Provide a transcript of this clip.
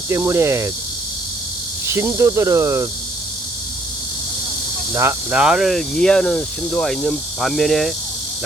때문에 신도들은 나를 이해하는 신도가 있는 반면에.